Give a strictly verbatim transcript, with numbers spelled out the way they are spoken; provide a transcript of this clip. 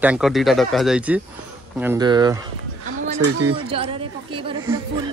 Tanker ଦୁଇଟା ଡକାଯାଇଛି and ସେଇଠି। ଜ୍ୱରରେ ପକେଇବାର ପୁରା ଫୁଲ୍।